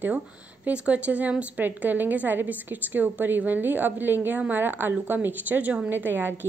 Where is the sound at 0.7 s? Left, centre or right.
Centre.